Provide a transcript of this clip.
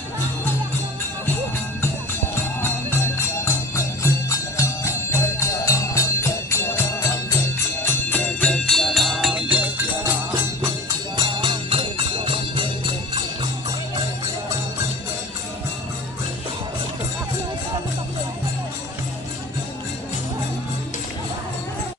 (no speech)